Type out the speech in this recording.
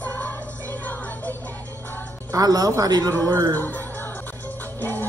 I love how they know the words.